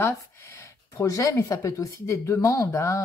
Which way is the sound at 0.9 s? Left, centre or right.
Left.